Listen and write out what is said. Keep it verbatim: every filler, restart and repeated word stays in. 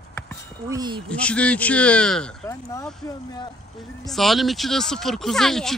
Uy, bu ikide iki. Ben ne yapıyorum ya? Delireceğim. Salim ikide sıfır, Kuzey iki.